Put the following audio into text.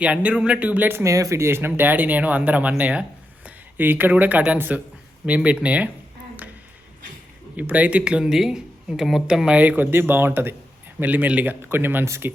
ఈ అన్ని రూమ్లో ట్యూబ్ లైట్స్ మేమే ఫిట్ చేసినాం, డాడీ నేను అందరం అన్నయ్య. ఇక్కడ కూడా కర్టన్స్ మేము పెట్టినాయి. ఇప్పుడైతే ఇట్లుంది, ఇంకా మొత్తం అయ్యే కొద్దీ బాగుంటుంది మెల్లిమెల్లిగా కొన్ని మంత్స్కి.